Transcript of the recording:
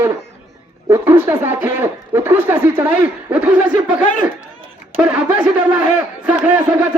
उत्कृष्ट असा खेळ, उत्कृष्ट अशी चढाई, उत्कृष्ट अशी पकड, पण अपयशी ठरला आहे साखळा या संघाचा.